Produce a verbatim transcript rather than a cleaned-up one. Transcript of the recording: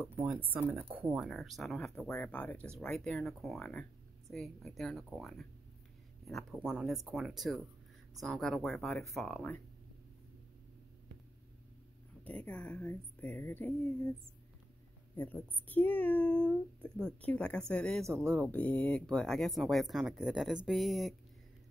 One, some in the corner, so I don't have to worry about it. Just right there in the corner. See, right there in the corner. And I put one on this corner too, so I don't gotta worry about it falling. Okay, guys, there it is. It looks cute. It looks cute. Like I said, it is a little big, but I guess in a way it's kinda good that it's big.